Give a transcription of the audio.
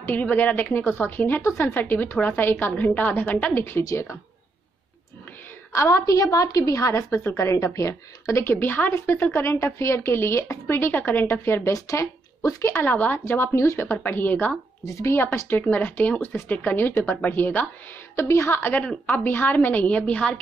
TV वगैरह देखने को शौकीन है तो संसद टीवी थोड़ा सा एक आध घंटा आधा घंटा देख लीजिएगा। अब आती है बात कि बिहार special current affair. तो देखिए, बिहार special current affair के लिए एसपीडी का current affair best है। उसके अलावा जब आप न्यूज़पेपर पढ़िएगा, जिस भी आप स्टेट में रहते हैं उस स्टेट का न्यूज़पेपर पढ़िएगा, तो बिहार, अगर आप बिहार में नहीं है, बिहार।